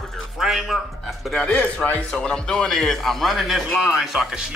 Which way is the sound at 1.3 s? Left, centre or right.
Centre.